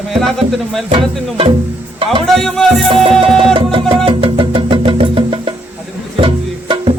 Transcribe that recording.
മേലാകത്തിനും മേൽഫലത്തിനും അവിടെയും ഗുണം വരണം. അതിന് വിശേഷിച്ച്.